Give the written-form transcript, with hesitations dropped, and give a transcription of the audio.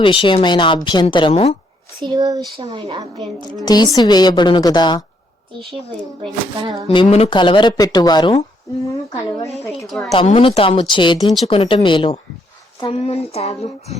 విషయమైన అభ్యంతరము సిలువ విషయమైన అభ్యంతరం తీసివేయబడును గదా. తీసివేయబడిన కదా. మిమ్మును కలవరపెట్టువారు మిమ్మును కలవర పెట్టువారు తమ్మును తాము ఛేదించుకొనుట మేలు. తమ్మును తాము.